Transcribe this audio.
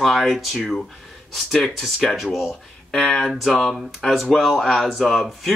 Try to stick to schedule, and as well as